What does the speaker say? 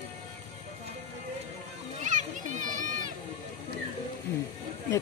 ये।